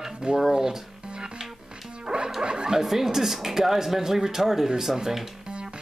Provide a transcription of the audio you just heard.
World. I think this guy's mentally retarded or something.